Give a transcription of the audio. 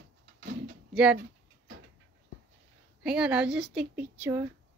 Jan. Hang on, I'll just take picture.